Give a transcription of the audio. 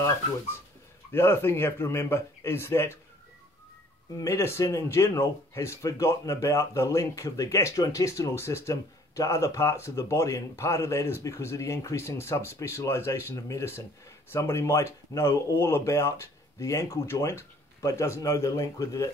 Afterwards. The other thing you have to remember is that medicine in general has forgotten about the link of the gastrointestinal system to other parts of the body, and part of that is because of the increasing subspecialization of medicine. Somebody might know all about the ankle joint, but doesn't know the link with the